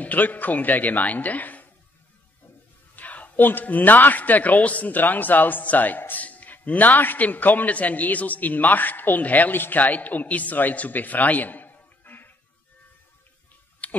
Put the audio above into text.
Entrückung der Gemeinde und nach der großen Drangsalszeit, nach dem Kommen des Herrn Jesus in Macht und Herrlichkeit, um Israel zu befreien.